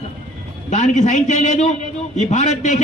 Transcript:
దానికి సైన్ చేయలేదు. ఈ భారతదేశ.